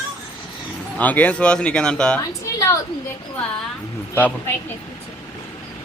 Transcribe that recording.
ఆమెకేం సువాసన నీకేందంట? మంచినీళ్ళు అవుతుంది ఎక్కువ. తాపు. పైకి ఎక్కించు.